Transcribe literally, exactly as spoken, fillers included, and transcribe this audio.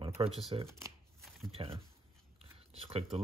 Want to purchase it? You can. Just click the